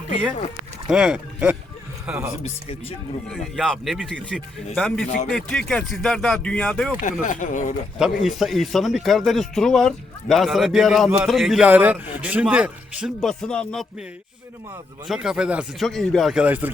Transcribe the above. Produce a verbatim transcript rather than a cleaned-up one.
Diye. He. Bizim bisikletçi grubunda. Ya ne bisikleti? Ben bisikletçiyken sizler daha dünyada yoktunuz. Tabii İsa, İsa'nın bir Karadeniz turu var. Ben sana bir ara Karadeniz var, anlatırım bilahare. Ege var. Benim Şimdi ağ- şimdi basını anlatmayayım. Benim ağzıma. Çok affedersin. Çok iyi bir arkadaştır.